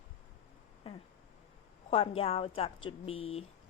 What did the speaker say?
ความยาวจากจุด B